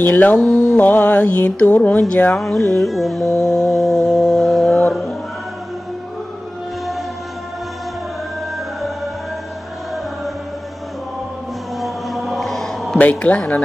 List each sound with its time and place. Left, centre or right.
0.0 s speech: left
2.3 s a sound: centre
3.3 s mantra: left
3.6 s a sound: centre
11.8 s mantra: centre
13.1 s speech: centre